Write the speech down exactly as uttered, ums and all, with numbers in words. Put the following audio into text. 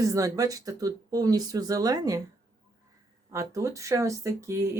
Знать, бачите, тут повністю зелені, а тут ще ось такі.